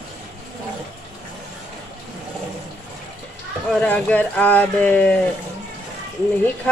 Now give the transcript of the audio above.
और अगर आप नहीं खा।